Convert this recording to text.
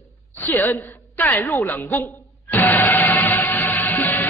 谢恩，带入冷宫。